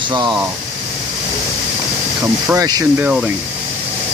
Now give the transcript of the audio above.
Saw. Compression building.